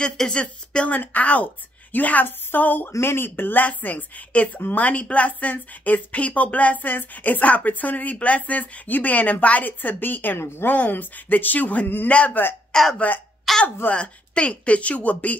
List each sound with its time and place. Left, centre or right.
0.0 s speech: centre
0.8 s speech: left
3.6 s speech: left
4.6 s speech: left
4.8 s speech: left
10.7 s speech: left
12.7 s speech: centre
13.5 s a sound: centre
13.9 s speech: centre